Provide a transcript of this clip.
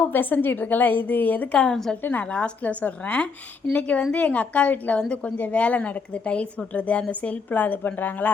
பிசைஞ்சிட்டு இருக்கல, இது எதுக்காகன்னு சொல்லிட்டு நான் லாஸ்ட்டில் சொல்கிறேன். இன்றைக்கி வந்து எங்கள் அக்கா வீட்டில் வந்து கொஞ்சம் வேலை நடக்குது, டைல்ஸ் ஒட்டுறது, அந்த செல்ஃப்லாம் இது பண்ணுறாங்களா.